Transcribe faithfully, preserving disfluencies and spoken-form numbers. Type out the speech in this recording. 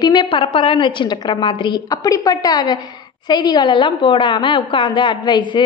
எப்பயுமே பரபரன்னு வச்சுட்டு இருக்கிற மாதிரி அப்படிப்பட்ட செய்திகளெல்லாம் போடாமல் உட்காந்து அட்வைஸு.